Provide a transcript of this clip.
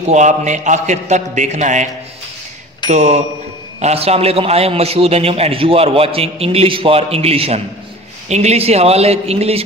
को आपने आखिर तक देखना है। तो अस्सलाम वालेकुम, I am Mashhood Anjum and you are watching English for Englishan। English से हवाले, इंग्लिश।